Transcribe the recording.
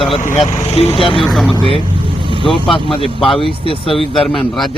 झालं तर ह्या 3-4 दिवसामध्ये जवळपास म्हणजे 22 ते 26 दरम्यान राज्यात.